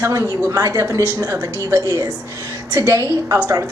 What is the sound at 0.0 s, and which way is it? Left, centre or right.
Speech, right.